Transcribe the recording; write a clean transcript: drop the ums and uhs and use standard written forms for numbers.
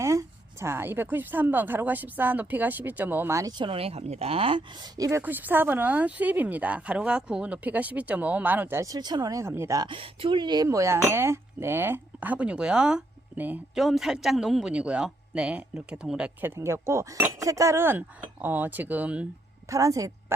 자, 293번 가로가 14, 높이가 12.5, 12,000원에 갑니다. 294번은 수입입니다. 가로가 9, 높이가 12.5, 만원짜리 7,000원에 갑니다. 튤립 모양의 네, 화분이고요. 네, 좀 살짝 농분이고요. 네, 이렇게 동그랗게 생겼고 색깔은 지금 파란색.